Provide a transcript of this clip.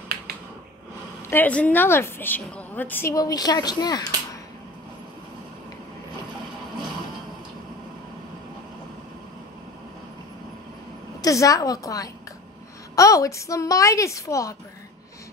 There's another fishing hole. Let's see what we catch now. What does that look like? Oh, it's the Midas flogger.